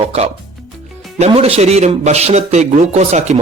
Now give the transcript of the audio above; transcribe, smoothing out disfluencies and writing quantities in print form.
നോക്കാം. നമ്മുടെ ശരീരം ഭക്ഷണത്തെ ഗ്ലൂക്കോസാക്കി.